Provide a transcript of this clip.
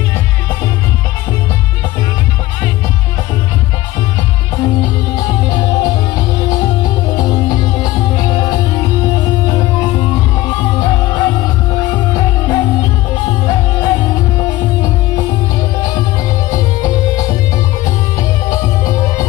(no speech)